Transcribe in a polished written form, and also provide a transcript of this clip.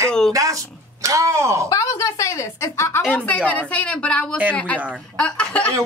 That's oh. But I was gonna say this. I won't say that it's hating, but I will say we are.